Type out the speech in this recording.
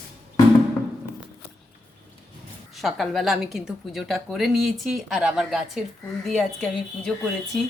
সকালবেলা আমি কিন্তু পুজোটা করে নিয়েছি, আর আমার গাছের ফুল দিয়ে আজকে আমি পুজো করেছি।